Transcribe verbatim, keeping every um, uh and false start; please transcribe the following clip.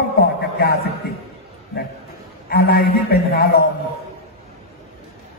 ต้องปลอดจากยาเสพติดนะ อะไรที่เป็นฮารอม